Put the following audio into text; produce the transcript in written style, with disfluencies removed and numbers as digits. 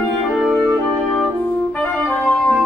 (no speech)